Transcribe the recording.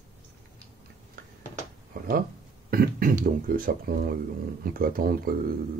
Voilà. Donc ça prend, on peut attendre.